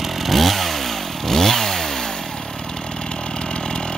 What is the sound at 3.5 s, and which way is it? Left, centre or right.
Chainsaw, left.